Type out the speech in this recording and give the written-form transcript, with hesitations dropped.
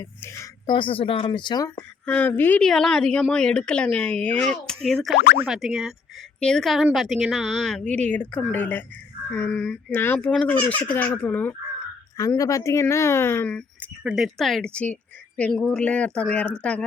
தோசை சுட ஆரம்பித்தோம். வீடியோலாம் அதிகமாக எடுக்கலைங்க. ஏன் எதுக்காகன்னு பார்த்தீங்கன்னா வீடியோ எடுக்க முடியல. நான் போனது ஒரு விஷயத்துக்காக போனோம். அங்கே பார்த்தீங்கன்னா டெத் ஆகிடுச்சி. எங்கள் ஊரில் ஒருத்தவங்க இறந்துட்டாங்க.